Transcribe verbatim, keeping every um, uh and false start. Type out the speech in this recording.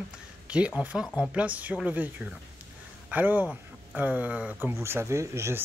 qui est enfin en place sur le véhicule. Alors, euh, comme vous le savez, j'ai